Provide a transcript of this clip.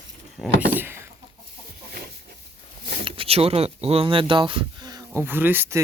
Ось. Вчора головне дав обгризти.